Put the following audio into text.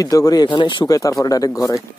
সিদ্ধ করি এখানে শুকাই, তারপরে ডাইরেক্ট ঘরে।